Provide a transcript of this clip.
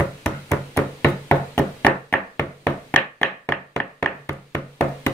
(no speech)